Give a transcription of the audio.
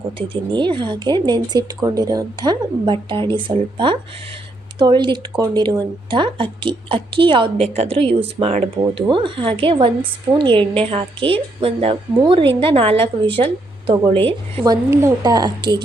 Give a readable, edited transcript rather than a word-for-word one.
ಹಾಕೋತಿದ್ದೀನಿ. ಹಾಗೆ ನೆನೆಸಿಟ್ಕೊಂಡಿರೋಂಥ ಬಟಾಣಿ ಸ್ವಲ್ಪ, ತೊಳೆದಿಟ್ಕೊಂಡಿರುವಂಥ ಅಕ್ಕಿ, ಅಕ್ಕಿ ಯಾವ್ದು ಬೇಕಾದರೂ ಯೂಸ್ ಮಾಡ್ಬೋದು. ಹಾಗೆ 1 ಸ್ಪೂನ್ ಎಣ್ಣೆ ಹಾಕಿ ಒಂದು 3ರಿಂದ 4 ವಿಷಲ್ ತೊಗೊಳ್ಳಿ. ಒಂದು ಲೋಟ ಅಕ್ಕಿಗೆ.